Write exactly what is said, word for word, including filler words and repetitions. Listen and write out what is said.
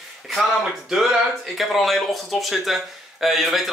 Ik ga namelijk de deur uit. Ik heb er al een hele ochtend op zitten. Uh, jullie weten